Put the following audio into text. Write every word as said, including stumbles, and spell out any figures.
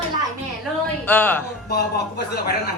หลายแม่เลย เออ บอกบอกกูไปเสื้อไปทั้งนั้น